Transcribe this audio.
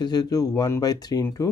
যেহেতু 1/3 ইন্টু।